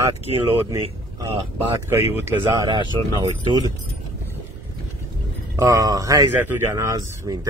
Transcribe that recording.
Átkínlódni a Bátkai út lezáráson, ahogy tud. A helyzet ugyanaz, mint